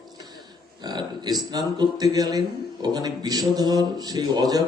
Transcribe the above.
আর স্নান করতে গেলেন, ওখানে বিষধর সেই অজা।